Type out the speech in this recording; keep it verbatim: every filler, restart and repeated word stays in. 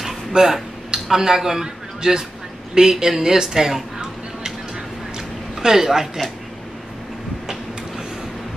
But I'm not gonna just be in this town. Put it like that.